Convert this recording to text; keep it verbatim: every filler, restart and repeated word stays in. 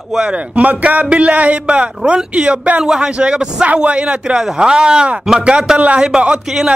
Weereen makaa bilaahi ba run iyo been waxaan sheegaba sax waay inaad tidhaahdo haa, makaa tallaahi ba codki inaad.